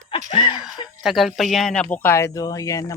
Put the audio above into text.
Tagal pa yan, avocado. Ayan.